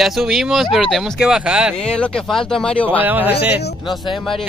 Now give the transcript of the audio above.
Ya subimos, pero tenemos que bajar. Sí, es lo que falta, Mario. ¿Cómo le vamos a hacer? No sé, Mario.